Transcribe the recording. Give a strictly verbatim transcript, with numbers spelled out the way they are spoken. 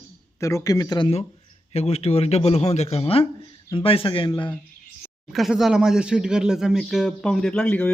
तर ओके मित्रांनो, ह्या गोष्टीवर डबल होऊन द्या काम. हां, आणि बाय सगळ्यांना. कसा झाला माझ्या स्वीट गर्लचा मेकअप? पाहून देत लागली का?